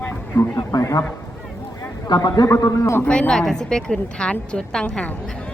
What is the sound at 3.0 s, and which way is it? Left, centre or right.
A woman's voice, centre.